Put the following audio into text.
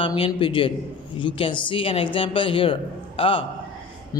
Period. You can see an example here. A.